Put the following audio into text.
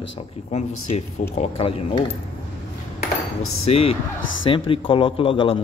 Pessoal, que quando você for colocar ela de novo, você sempre coloque logo ela no